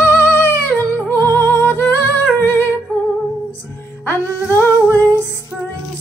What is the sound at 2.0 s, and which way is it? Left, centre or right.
Humming, left.